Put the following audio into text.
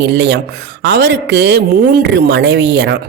இல்லையாம். அவருக்கு 3 மனைவியராம்.